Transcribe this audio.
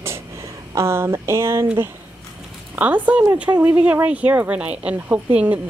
And honestly, I'm going to try leaving it right here overnight and hoping